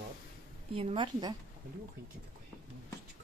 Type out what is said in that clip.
Январь, да? Легонький такой, немножечко.